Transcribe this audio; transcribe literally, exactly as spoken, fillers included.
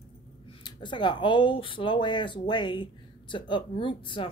It's like an old, slow-ass way to uproot something.